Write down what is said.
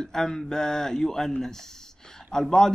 الأنبا يؤنس. البعض.